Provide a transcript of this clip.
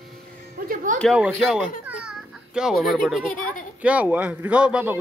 मुझे बहुत क्या हुआ, क्या हुआ, क्या हुआ मेरे बेटे को, क्या हुआ? दिखाओ बाबा को।